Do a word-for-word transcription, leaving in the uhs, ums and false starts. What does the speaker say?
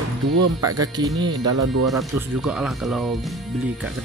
Dua empat kaki ni dalam dua ratus jugalah kalau beli kat.